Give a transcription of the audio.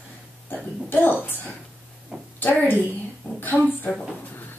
that we built, dirty and comfortable.